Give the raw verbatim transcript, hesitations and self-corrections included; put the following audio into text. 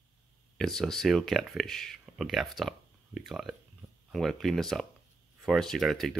It's a sail catfish, or gafftop, we call it. I'm gonna clean this up. First, you gotta take the